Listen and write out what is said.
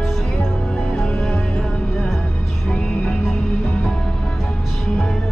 Chilling right under the tree. Chill.